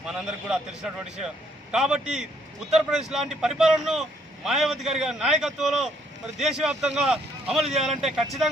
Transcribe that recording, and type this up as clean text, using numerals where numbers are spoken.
మనందరికీ కూడా తెలిసినటువంటి విషయం. కాబట్టి ఉత్తరప్రదేశ్ లాంటి పరిపాలనను మాయావతి గారి నాయకత్వంలో మరి దేశవ్యాప్తంగా అమలు చేయాలంటే ఖచ్చితంగా.